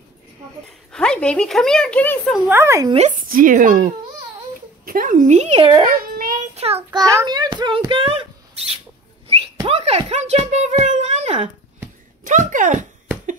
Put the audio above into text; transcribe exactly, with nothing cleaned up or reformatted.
Hi, baby. Come here. Give me some love. I missed you. Come here. Come here, Tonka. Come here, Tonka. Tonka, come jump over Alana. Tonka.